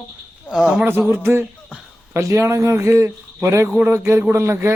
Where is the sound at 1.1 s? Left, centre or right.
Right.